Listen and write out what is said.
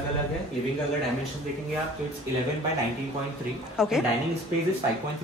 अलग है। लिविंग का अगर डायमेंशन देखेंगे आप तो it's 11 by 19.3। Dining space is 5.